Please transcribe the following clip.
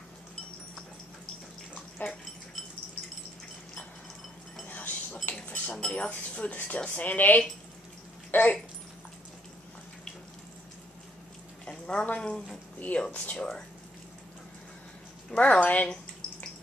Now she's looking for somebody else's food to steal. Sandy! Hey! And Merlin yields to her. Merlin!